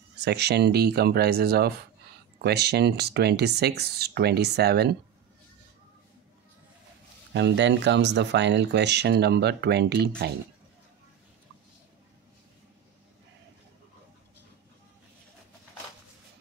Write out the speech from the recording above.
Section D comprises of questions 26, 27, and then comes the final question number 29.